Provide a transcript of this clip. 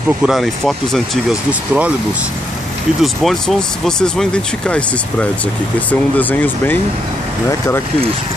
Procurarem fotos antigas dos trólebus e dos bondes, vocês vão identificar esses prédios aqui, que são desenhos bem, né, característicos.